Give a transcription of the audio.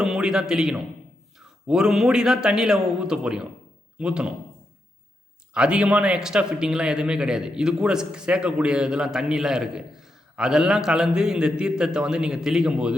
மூடி தான் தெளிக்கணும். ஒரு மூடி தான் தண்ணியில் ஊற்ற போகிறீங்க, ஊற்றணும். அதிகமான எக்ஸ்ட்ரா ஃபிட்டிங்லாம் எதுவுமே கிடையாது. இது கூட சேர்க்கக்கூடிய இதெல்லாம் தண்ணிலாம் இருக்குது. அதெல்லாம் கலந்து இந்த தீர்த்தத்தை வந்து நீங்கள் தெளிக்கும் போது.